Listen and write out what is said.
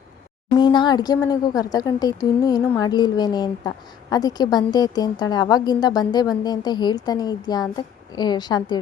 ಮೀನಾ, ಅಡುಗೆ ಮನೆಗೆ ಹೋಗಿ ಅರ್ಧ ಗಂಟೆ ಇತ್ತು, ಇನ್ನೂ ಏನೂ ಮಾಡಲಿಲ್ವೇನೆ ಅಂತ. ಅದಕ್ಕೆ ಬಂದೆ ಅತ್ತೆ ಅಂತಾಳೆ. ಅವಾಗಿಂದ ಬಂದೆ ಬಂದೆ ಅಂತ ಹೇಳ್ತಾನೆ ಇದೆಯಾ ಅಂತ ಶಾಂತಿ.